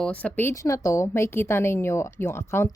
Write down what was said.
Sa page na to, makikita ninyo yung account.